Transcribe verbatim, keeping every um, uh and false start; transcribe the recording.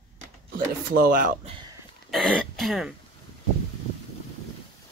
Let it flow out.